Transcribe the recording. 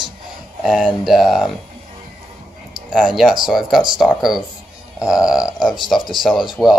And yeah, so I've got stock of stuff to sell as well.